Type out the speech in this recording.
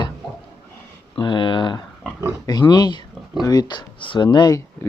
Гній від свиней.